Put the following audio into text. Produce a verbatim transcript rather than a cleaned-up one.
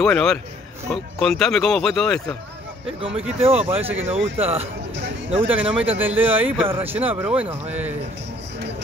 Bueno, a ver, contame cómo fue todo esto. Eh, como dijiste vos, parece que nos gusta, nos gusta que nos metan el dedo ahí para reaccionar, pero bueno, eh,